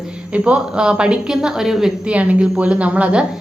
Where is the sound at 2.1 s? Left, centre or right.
Right.